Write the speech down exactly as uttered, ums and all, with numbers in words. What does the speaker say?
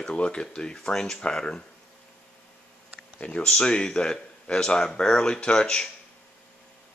A look at the fringe pattern, and you'll see that as I barely touch